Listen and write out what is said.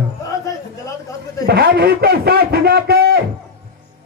भाभी के साथ जाके।